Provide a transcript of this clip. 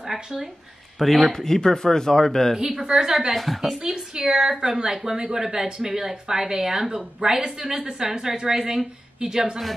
Actually. But he prefers our bed. He prefers our bed. He sleeps here from like when we go to bed to maybe like 5 a.m. But right as soon as the sun starts rising, he jumps on the